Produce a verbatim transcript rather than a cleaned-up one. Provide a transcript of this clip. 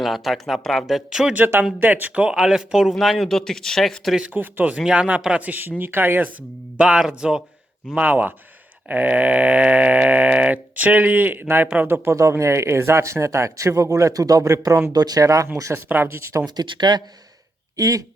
Tak naprawdę. Czuć, że tam deczko, ale w porównaniu do tych trzech wtrysków to zmiana pracy silnika jest bardzo mała. Eee, czyli najprawdopodobniej zacznę tak, czy w ogóle tu dobry prąd dociera, muszę sprawdzić tą wtyczkę i